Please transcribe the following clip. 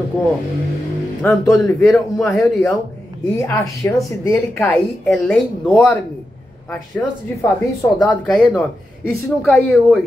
Com Antônio Oliveira uma reunião e a chance dele cair é enorme. A chance de Fabinho Soldado cair é enorme. E se não cair hoje?